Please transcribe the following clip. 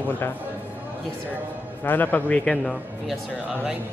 Pupunta? Yes, sir. Lalo na pag weekend, no? Yes, sir. Alright.